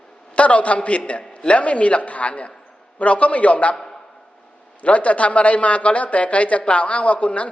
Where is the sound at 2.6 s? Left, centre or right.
Centre.